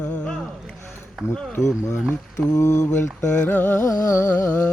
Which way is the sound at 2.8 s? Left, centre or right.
Left.